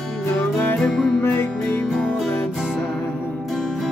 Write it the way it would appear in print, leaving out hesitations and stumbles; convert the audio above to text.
You know that it would make me more than sad.